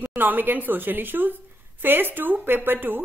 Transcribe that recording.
Economic and Social Issues. Phase 2, Paper 2,